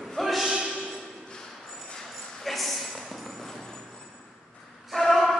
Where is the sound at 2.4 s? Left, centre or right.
Centre.